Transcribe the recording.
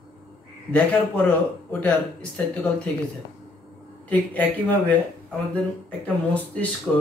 দেখার পরও ওটার স্থায়িত্বকাল থেকে যায়। ঠিক একইভাবে আমাদের একটা মস্তিষ্ক।